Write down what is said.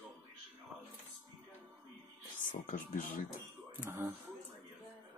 Сок аж бежит. Ага.